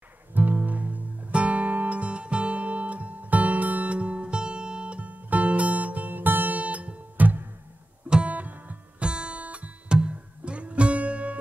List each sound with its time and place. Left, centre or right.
0.3 s music: right
8.1 s music: right
8.4 s music: right
9.0 s music: right